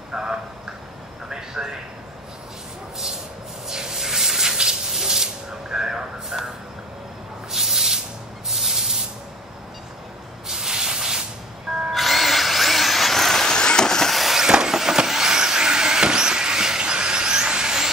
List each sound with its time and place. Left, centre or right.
0.1 s a sound: right
3.6 s spray: centre
6.3 s vehicle: centre
7.5 s a sound: centre
8.5 s spray: centre
10.5 s spray: centre
11.9 s vehicle: centre
13.5 s vehicle: centre
14.1 s vehicle: centre